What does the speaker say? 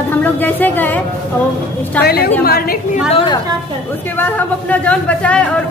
हम लोग जैसे गए और पहले वो मारने के लिए दौड़ा, उसके बाद हम अपना जान बचाए और।